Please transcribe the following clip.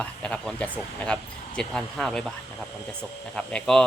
าทนะครับพร้อมจัดส่งนะครับ 7,500 บาทนะครับพร้อมจัดส่งนะครับและก็